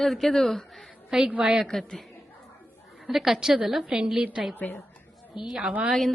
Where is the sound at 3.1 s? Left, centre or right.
Centre.